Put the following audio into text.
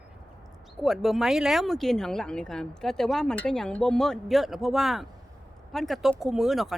กวาดใบไม้แล้วเมื่อกี้ข้างหลังนี่ค่ะ ก็แต่ว่ามันก็ยังบ่หมดเยอะหรอก เพราะว่าพันกะตกคู่มื้อเนาะค่ะ